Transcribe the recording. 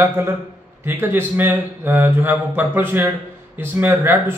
Colour, ठीक है जी, इसमें जो है वो पर्पल शेड, इसमें रेड।